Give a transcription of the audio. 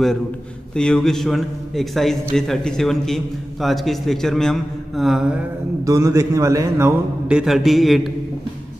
Root. तो ये होगी student exercise day 37 की। तो आज के इस लेक्चर में हम दोनों देखने वाले हैं। Now day 38।